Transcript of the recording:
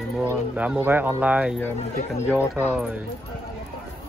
Đã mua vé online, giờ mình chỉ cần vô thôi.